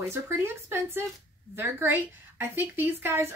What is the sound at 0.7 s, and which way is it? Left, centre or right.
A woman's voice, right.